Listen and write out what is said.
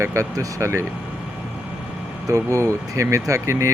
৭১ সালে। তবু থেমে থাকেনি।